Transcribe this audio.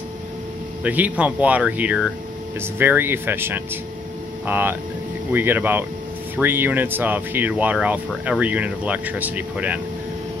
The heat pump water heater is very efficient. We get about 3 units of heated water out for every unit of electricity put in.